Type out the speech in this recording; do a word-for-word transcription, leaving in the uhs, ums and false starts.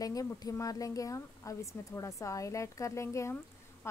लेंगे, मुट्ठी मार लेंगे हम। अब इसमें थोड़ा सा ऑयल ऐड कर लेंगे हम।